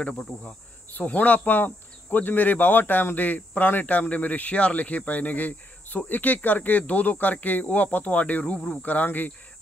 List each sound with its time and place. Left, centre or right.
0.0 s cricket: centre
0.9 s speech: left